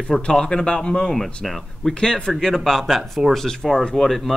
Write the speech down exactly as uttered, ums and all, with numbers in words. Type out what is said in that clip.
If we're talking about moments now, we can't forget about that force as far as what it might.